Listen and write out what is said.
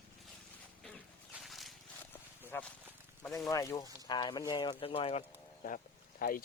นี่ครับ มันยังน้อยอยู่ถ่ายมันใหญ่จักหน่อยก่อนนะครับถ่ายอีก